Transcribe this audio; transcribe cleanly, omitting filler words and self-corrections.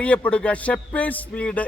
അറിയപ്പെടുക shepherds വീട്.